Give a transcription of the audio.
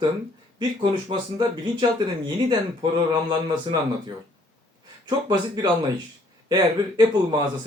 Bir konuşmasında bilinçaltının yeniden programlanmasını anlatıyor. Çok basit bir anlayış. Eğer bir Apple mağazası